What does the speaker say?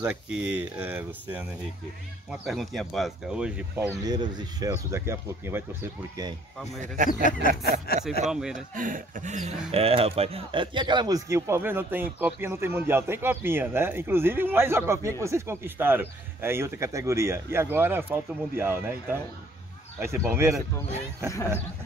Aqui, Luciano Henrique, uma perguntinha básica. Hoje, Palmeiras e Chelsea, daqui a pouquinho vai torcer por quem? Palmeiras. Sei Palmeiras. É, rapaz. Tinha aquela musiquinha, o Palmeiras não tem copinha, não tem mundial. Tem copinha, né? Inclusive, mais uma copinha que vocês conquistaram em outra categoria. E agora falta o mundial, né? Então, vai ser Palmeiras? Vai ser Palmeiras.